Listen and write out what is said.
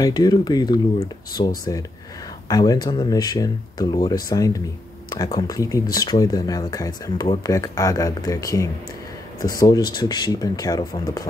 I did obey the Lord, Saul said. I went on the mission the Lord assigned me. I completely destroyed the Amalekites and brought back Agag, their king. The soldiers took sheep and cattle from the